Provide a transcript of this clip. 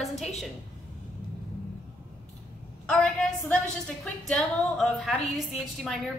Presentation. Alright guys, so that was just a quick demo of how to use the HDMI mirror.